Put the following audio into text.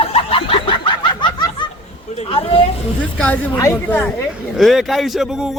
तुझीच काळजी म्हणून म्हणतोय. ए, काय विषय बघू.